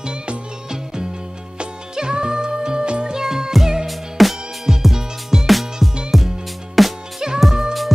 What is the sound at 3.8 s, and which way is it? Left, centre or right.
Music, centre.